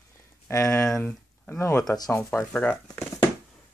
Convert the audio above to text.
And I don't know what that's selling for, I forgot.